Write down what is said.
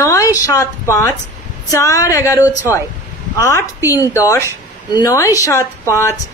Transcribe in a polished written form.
975 411 6 8310 975।